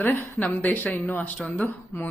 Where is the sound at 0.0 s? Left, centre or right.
Left.